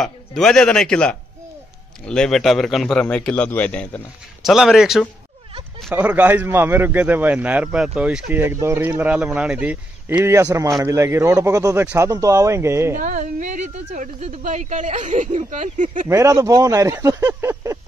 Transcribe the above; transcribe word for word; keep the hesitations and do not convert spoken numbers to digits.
दुआ दे देना एक किला ले बेटा, फिर कन्फर्म एक किला दुआ दे इतना। चला मेरे एक। और गाइस मामे रुक गए थे भाई नहर पे, तो इसकी एक दो रील राल बनानी थी। ये भी शर्मान भी लगी रोड पर तो देख साधन तो आवेंगे ना। मेरी तो छोड़ दो बाइक वाले दुकान। मेरा तो फोन है।